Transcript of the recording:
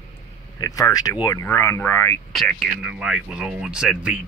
At first it wouldn't run right. Check engine light was on, said V.